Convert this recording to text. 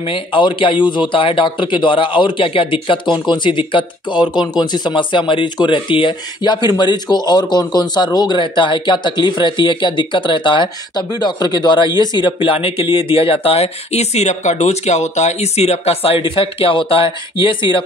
में और क्या यूज़ होता है, डॉक्टर के द्वारा और क्या क्या दिक्कत, कौन कौन सी दिक्कत और कौन कौन सी समस्या मरीज को रहती है, या फिर मरीज को और कौन कौन सा रोग रहता है, क्या तकलीफ रहती है, क्या दिक्कत रहता है, तब भी डॉक्टर के द्वारा ये सिरप पिलाने के लिए दिया जाता है। इस सिरप का डोज क्या होता है, इस सिरप का साइड इफेक्ट क्या होता है, ये सिरप।